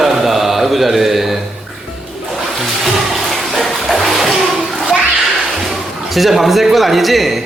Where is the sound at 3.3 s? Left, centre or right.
Centre.